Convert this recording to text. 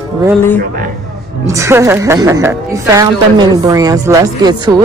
Really? You found the mini brands. Let's get to